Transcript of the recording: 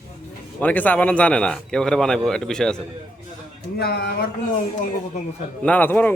অনেকে চা বানান জানে না, কেউ ওখানে বানাইবো একটা বিষয় আছে। তুমি আমার কোনো অঙ্গ প্রত্যঙ্গ ছাড়বে না না, তোমার।